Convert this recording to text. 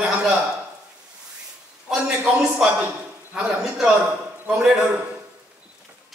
हाम्रा अन्य communist party, हाम्रा मित्रहरू, कमरेडहरू।